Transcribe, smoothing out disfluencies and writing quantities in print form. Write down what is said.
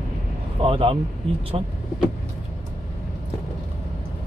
아, 남이천?